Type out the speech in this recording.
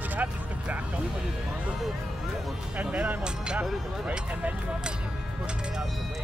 That is to back up like this. And then I'm on the back foot, right? And then you immediately push me out of the way.